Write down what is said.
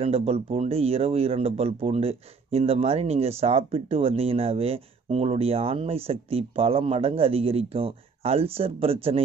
2 பல் பூண்டு, இரவு 2 பல் பூண்டு, இந்த மாதிரி நீங்கள் சாப்பிட்டு வந்தீங்கன்னாவே உங்களுடைய ஆண்மை சக்தி பல மடங்கு அதிகரிக்கும். அல்சர் பிரச்சனை.